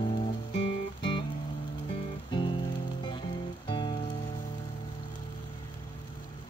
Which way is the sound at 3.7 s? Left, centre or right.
Centre.